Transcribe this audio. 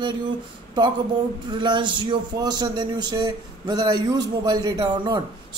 Where you talk about Reliance Jio first and then you say whether I use mobile data or not.